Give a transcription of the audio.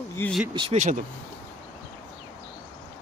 175 adım.